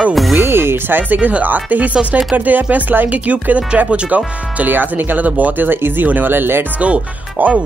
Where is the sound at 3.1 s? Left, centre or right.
Right.